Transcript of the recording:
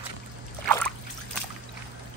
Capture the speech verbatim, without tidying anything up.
(no speech)